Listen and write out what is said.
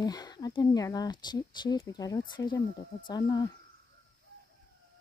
Ở trên nhà là chỉ của cha nó chơi cho một cái cháu nó.